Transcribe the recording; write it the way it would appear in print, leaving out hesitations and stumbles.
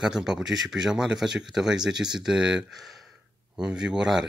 În papucii și pijamale, face câteva exerciții de învigorare.